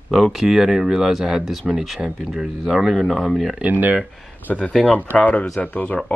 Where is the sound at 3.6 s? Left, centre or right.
Right.